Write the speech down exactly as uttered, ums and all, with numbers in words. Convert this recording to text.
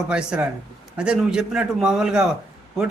రూపాయి ఇస్తారని. అదే నువ్వు చెప్పినట్టు మామూలుగా.